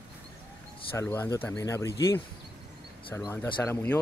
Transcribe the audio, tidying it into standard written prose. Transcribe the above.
Saludando también a Brigitte, saludando a Sara Muñoz.